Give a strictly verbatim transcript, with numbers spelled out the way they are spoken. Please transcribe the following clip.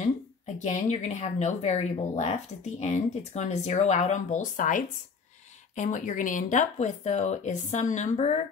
Again, you're gonna have no variable left at the end. It's going to zero out on both sides. And what you're gonna end up with, though, is some number.